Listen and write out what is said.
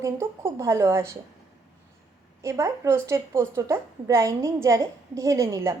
কিন্তু খুব ভালো আসে। এবার রোস্টেড পোস্তটা গ্রাইন্ডিং জারে ঢেলে নিলাম।